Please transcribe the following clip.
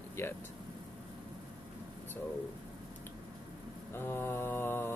Yet. So,